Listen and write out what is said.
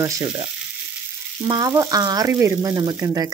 ദോശ ഇടുക. മാവ് ആറി വരുമ്പോൾ നമുക്ക് എന്താക്കാം?